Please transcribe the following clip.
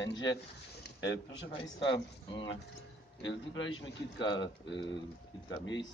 Będzie. Proszę Państwa, wybraliśmy kilka miejsc.